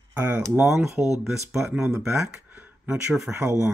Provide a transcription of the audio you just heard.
Long hold this button on the back. Not sure for how long.